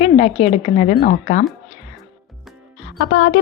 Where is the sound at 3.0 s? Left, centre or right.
Left.